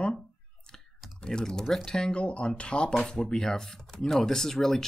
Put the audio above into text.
A little rectangle on top of what we have. You know, this is really